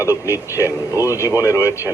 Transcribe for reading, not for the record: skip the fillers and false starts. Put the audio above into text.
মাদক নিচ্ছেন, ভুল জীবনে রয়েছেন।